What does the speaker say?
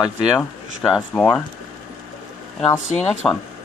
Like the video, subscribe for more, and I'll see you next one.